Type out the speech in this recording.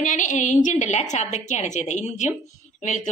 ഞാൻ ഇഞ്ചി ഉണ്ടല്ല ചതയ്ക്കുകയാണ് ചെയ്തത്. ഇഞ്ചിയും വെളുത്തുള്ളി.